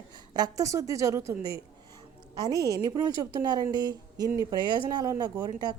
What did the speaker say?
రక్తశుద్ధి జరుగుతుంది అని నిపుణులు చెబుతున్నారండి. ఇన్ని ప్రయోజనాలు ఉన్న గోరింటాకు.